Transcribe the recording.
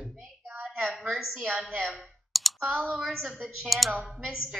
May God have mercy on him. Followers of the channel, Mr.